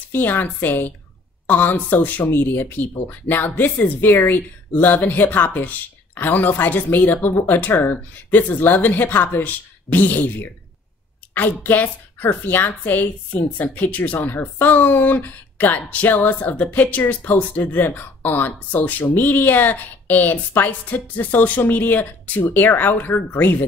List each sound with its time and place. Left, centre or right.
0.1 s a woman's voice: left